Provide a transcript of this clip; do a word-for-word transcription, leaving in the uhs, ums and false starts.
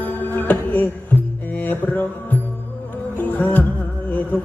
แอบร้องไห้ทุก